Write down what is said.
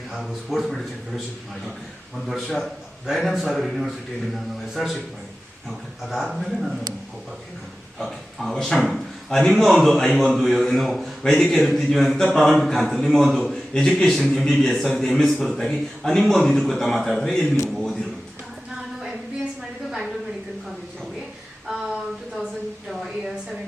ಹಾಗೂ sports medicine fellowship ಮಾಡಿ, ಒಂದು ವರ್ಷ ದಯಾನಂದ ಸಾಗರ್ ಯೂನಿವರ್ಸಿಟಿಯಲ್ಲಿ ನಾನು SRship ಮಾಡಿ, ಅದಾದಮೇಲೆ ನಾನು ಕೊಪ್ಪಕ್ಕೆ ಬಂದೆ. ಓಕೆ, ವರ್ಷ ಮೇಡಮ್, ನಿಮ್ಮ ಒಂದು ಈ ಒಂದು ಏನು ವೈದ್ಯಕೀಯ ವೃತ್ತಿ ಜೀವನಕ್ಕಿಂತ ಪ್ರಾರಂಭಿಕ ಹಂತ ನಿಮ್ಮ ಒಂದು ಎಜುಕೇಶನ್ MBBS MS ಕುರಿತಾಗಿ ನಿಮ್ಮ ಒಂದು ಇದ್ರ ಕುರಿತ ಮಾತಾಡಿದ್ರೆ, ಎಲ್ಲಿ ನೀವು ಓದಿರುವಂತ? ನಾನು MBBS ಮಾಡಿದ್ದು ಬ್ಯಾಂಗ್ಳೂರ್ ಮೆಡಿಕಲ್ ಕಾಲೇಜಲ್ಲಿ 2007.